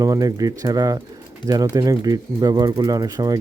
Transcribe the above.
মানের গ্রিড ছাড়া যেন তেন গ্রিড ব্যবহার করলে অনেক সময়।